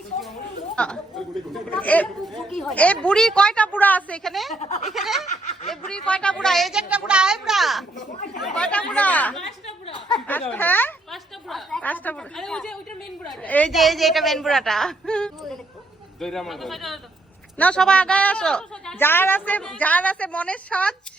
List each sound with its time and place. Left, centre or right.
0.8 s a woman's voice: centre
4.5 s speech: left
4.9 s a woman's voice: centre
9.6 s a sound: left
10.2 s a woman's voice: centre